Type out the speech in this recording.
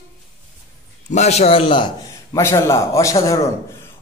মাশাআল্লাহ মাশাআল্লাহ, অসাধারণ।